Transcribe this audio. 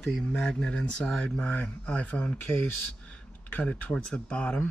The magnet inside my iPhone case, kind of towards the bottom.